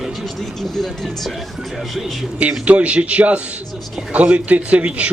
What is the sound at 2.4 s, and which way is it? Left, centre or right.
A man's voice, right.